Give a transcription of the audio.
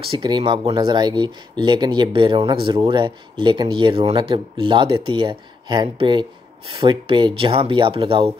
सी cream आपको नज़र आएगी, लेकिन ये बेरौनक ज़रूर है, लेकिन ये रौनक ला देती है। हैंड पे, फिट पे, जहाँ भी आप लगाओ।